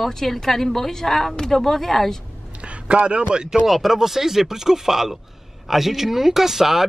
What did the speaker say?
Ele carimbou e já me deu boa viagem. Caramba, então ó, pra vocês verem, por isso que eu falo, a gente nunca sabe.